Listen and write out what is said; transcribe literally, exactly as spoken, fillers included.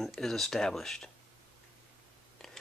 Is established.